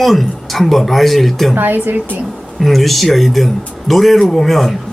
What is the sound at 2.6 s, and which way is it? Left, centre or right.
A man's voice, centre.